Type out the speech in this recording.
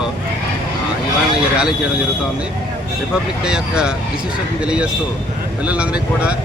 ఇవాళ ఈ ర్యాలీ చేయడం జరుగుతుంది. రిపబ్లిక్ డే యొక్క విశిష్టతను తెలియజేస్తూ పిల్లలందరికీ కూడా.